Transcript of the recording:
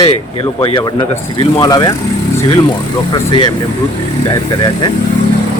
એ લોકો અહીંયા વડનગર સિવિલમાં લાવ્યા. સિવિલમાં ડૉક્ટર્સે એમને મૃત જાહેર કર્યા છે.